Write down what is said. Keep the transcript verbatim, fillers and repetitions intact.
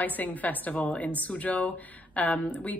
Icing Festival in Suzhou. Um, we